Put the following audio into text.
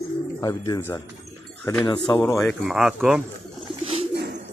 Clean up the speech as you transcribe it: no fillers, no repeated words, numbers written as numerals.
هاي بده ينزل، خلينا نصوره هيك معاكم.